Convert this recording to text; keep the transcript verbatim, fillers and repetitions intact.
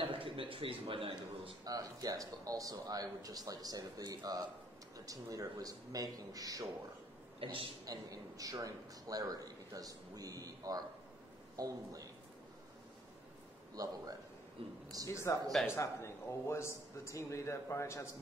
Never commit treason by knowing the rules. Uh, yes, but also I would just like to say that the, uh, the team leader was making sure and, and, and ensuring clarity because we are only level red. Mm. Is that what was happening, or was the team leader by any chance